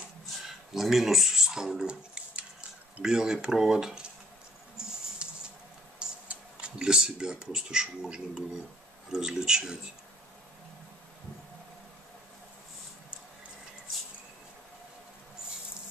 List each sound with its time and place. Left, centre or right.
0.7 s speech: centre
5.2 s patter: centre
5.9 s speech: centre